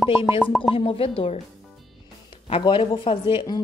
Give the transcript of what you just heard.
Limpei mesmo com removedor. Agora eu vou fazer um